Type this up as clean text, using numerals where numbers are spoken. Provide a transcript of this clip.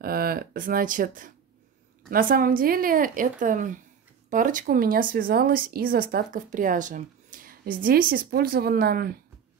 Значит, на самом деле эта парочка у меня связалась из остатков пряжи. Здесь использована